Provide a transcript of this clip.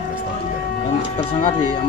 Dan tersangka di.